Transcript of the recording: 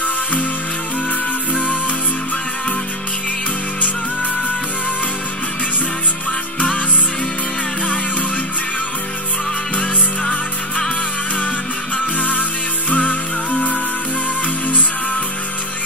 Perfect, but I keep trying, 'cause that's what I said I would do from the start. I'm not alive if I'm not. So.